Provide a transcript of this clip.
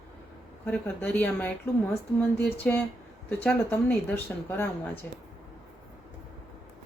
ખરેખર દરિયામાં એટલું મસ્ત મંદિર છે. તો ચાલો તમને દર્શન કરાવું આજે.